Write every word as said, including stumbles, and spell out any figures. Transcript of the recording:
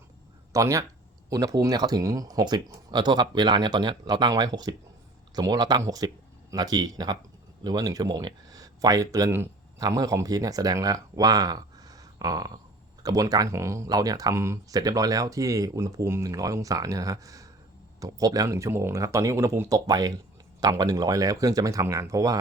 ตอนเนี้ยอุณหภูมิเนี่ยเขาถึง หกสิบ เออโทษครับ เวลาเนี่ยตอนเนี้ยเราตั้งไว้ หกสิบ สมมติเราตั้ง หกสิบ นาทีนะครับ หรือว่า หนึ่ง ชั่วโมงเนี่ย ไฟเตือน timer complete เนี่ยแสดงแล้วว่า อ่ากระบวนการของเราเนี่ยทำเสร็จเรียบร้อยแล้วที่อุณหภูมิ ร้อย องศาเนี่ยนะฮะ ครบแล้ว หนึ่ง ชั่วโมงนะครับ ตอนนี้อุณหภูมิตกไปต่ำกว่า ร้อย แล้วเครื่องจะไม่ทำงาน เพราะว่า